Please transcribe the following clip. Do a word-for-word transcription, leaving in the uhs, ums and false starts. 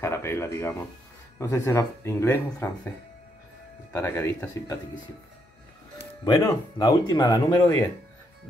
Escarapela, digamos. No sé si era inglés o francés. El paracaidista simpaticísimo. Bueno, la última, la número diez.